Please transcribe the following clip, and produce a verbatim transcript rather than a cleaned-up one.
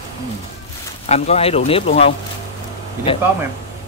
Ừ. Anh có ấy rượu nếp luôn không? Rượu nếp có không em?